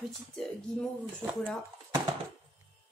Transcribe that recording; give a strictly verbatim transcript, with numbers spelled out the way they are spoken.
Petite guimauve au chocolat.